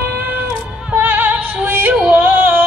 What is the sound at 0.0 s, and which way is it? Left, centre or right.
Music, right.